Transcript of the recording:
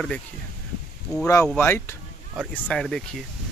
देखिए पूरा वाइट, और इस साइड देखिए।